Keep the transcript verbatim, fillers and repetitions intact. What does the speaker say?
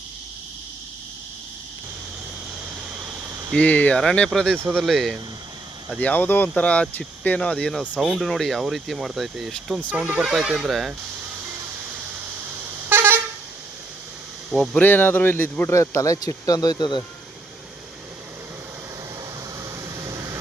ಈ ಅರಣ್ಯ ಪ್ರದೇಶದಲ್ಲಿ ಅದು ಯಾವುದೋ ಒಂಥರ ಚಿಟ್ಟೆನೋ ಅದೇನೋ ಸೌಂಡ್ ನೋಡಿ ಯಾವ ರೀತಿ ಮಾಡ್ತೈತೆ, ಎಷ್ಟೊಂದು ಸೌಂಡ್ ಬರ್ತೈತೆ ಅಂದರೆ ಒಬ್ಬರೇ ಏನಾದರೂ ಇಲ್ಲಿ ಇದ್ಬಿಟ್ರೆ ತಲೆ ಚಿಟ್ಟಂದೋಯ್ತದೆ.